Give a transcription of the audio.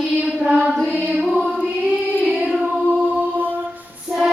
І правдиву віру.